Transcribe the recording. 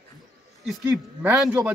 इसकी मेन जो।